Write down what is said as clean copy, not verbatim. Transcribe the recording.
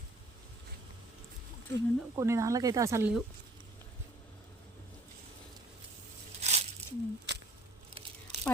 చూడండి, కొన్ని దానికైతే అసలు లేవు.